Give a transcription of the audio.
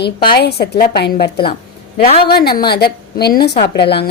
பாயசத்தில் பயன்படுத்தலாம். ராவா நம்ம அதை மென்று சாப்பிடலாங்க.